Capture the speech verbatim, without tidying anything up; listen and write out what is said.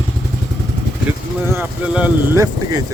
तिथनं आपल्याला लेफ्ट घ्यायचं.